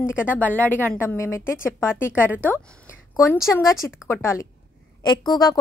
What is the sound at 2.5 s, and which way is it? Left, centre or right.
A woman's voice, centre.